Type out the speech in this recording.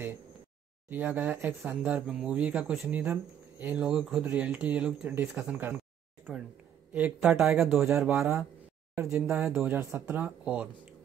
लिया गया एक संदर्भ, मूवी का कुछ नहीं था, इन लोगों की खुद रियलिटी ये लोग डिस्कशन कर। एक था टाइगर 2012, जिंदा है 2017 और।